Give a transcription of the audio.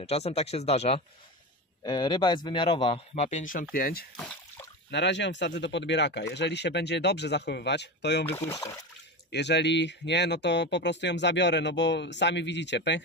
Czasem tak się zdarza. Ryba jest wymiarowa, ma 55. Na razie ją wsadzę do podbieraka. Jeżeli się będzie dobrze zachowywać, to ją wypuszczę. Jeżeli nie, no to po prostu ją zabiorę, no bo sami widzicie,